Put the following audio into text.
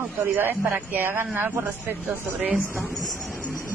Autoridades para que hagan algo respecto sobre esto.